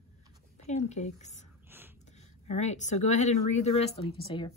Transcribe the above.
Pancakes. All right, so go ahead and read the rest. Oh, you can stay here.